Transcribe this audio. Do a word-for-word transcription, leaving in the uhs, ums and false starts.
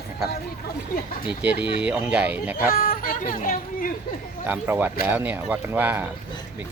นะครับ มีเจดีย์องค์ใหญ่นะครับ ซึ่ง ตามประวัติแล้วเนี่ยว่ากันว่ามี